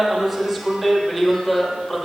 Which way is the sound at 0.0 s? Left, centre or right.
Centre.